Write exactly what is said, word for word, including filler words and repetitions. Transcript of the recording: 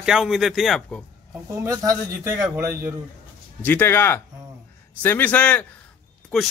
क्या उम्मीदें थी आपको? हमको उम्मीद था कि जीतेगा घोड़ा ही जरूर। जीतेगा? हाँ। सेमी से कुछ।